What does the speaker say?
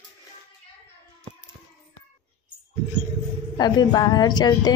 अभी बाहर चलते।